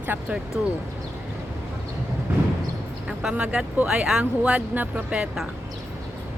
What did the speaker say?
Chapter 2. Ang pamagat po ay ang Huwad na Propeta.